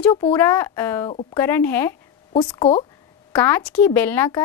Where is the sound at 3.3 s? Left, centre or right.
Centre.